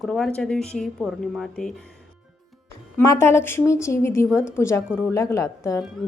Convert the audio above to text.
शुक्रवारच्या दिवशी पौर्णिमा ते माता लक्ष्मीची विधिवत पूजा करू लागलात तर.